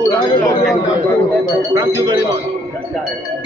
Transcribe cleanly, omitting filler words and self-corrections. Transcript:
Okay. Thank you very much.